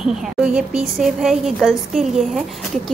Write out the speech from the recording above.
है। तो ये पी सेव है, ये गर्ल्स के लिए है क्योंकि।